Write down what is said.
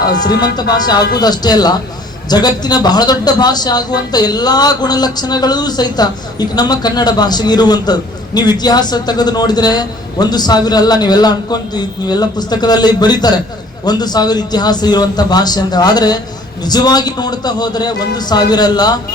ಶ್ರೀಮಂತ ಭಾಷೆ ಆಗುವುದಷ್ಟೇ ಅಲ್ಲ, ಜಗತ್ತಿನ ಬಹಳ ದೊಡ್ಡ ಭಾಷೆ ಆಗುವಂತ ಎಲ್ಲಾ ಗುಣಲಕ್ಷಣಗಳು ಸಹಿತ ಈಗ ನಮ್ಮ ಕನ್ನಡ ಭಾಷೆಗೆ ಇರುವಂಥದ್ದು. ನೀವು ಇತಿಹಾಸ ತೆಗೆದು ನೋಡಿದ್ರೆ 1000 ಅಲ್ಲ, ನೀವೆಲ್ಲ ಅನ್ಕೊಂತ ನೀವೆಲ್ಲ ಪುಸ್ತಕದಲ್ಲಿ ಬರೀತಾರೆ 1000 ಇತಿಹಾಸ ಇರುವಂತ ಭಾಷೆ ಅಂತ. ಆದ್ರೆ ನಿಜವಾಗಿ ನೋಡ್ತಾ ಹೋದ್ರೆ 1000 ಅಲ್ಲ.